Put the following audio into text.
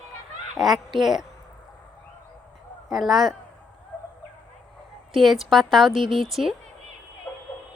একটি তেজপাতাও দিয়ে দিয়েছি।